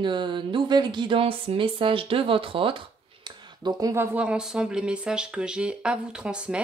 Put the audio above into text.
Une nouvelle guidance, message de votre autre. Donc on va voir ensemble les messages que j'ai à vous transmettre.